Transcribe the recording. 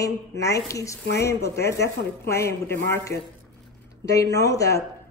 Nike is playing, but they're definitely playing with the market. They know that.